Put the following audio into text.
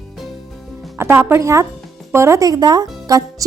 आता आपण ह्यात परत एकदा कच्ची